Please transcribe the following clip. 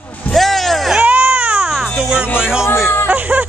Yeah! Yeah! Still wearing my helmet.